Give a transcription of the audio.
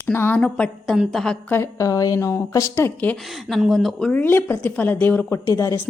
ನಾನು ಪಟ್ಟಂತಹ ಏನು ಕಷ್ಟಕ್ಕೆ ನನಗೊಂದು ಒಳ್ಳೆಯ ಪ್ರತಿಫಲ ದೇವರು ಕೊಟ್ಟಿದ್ದಾರೆ.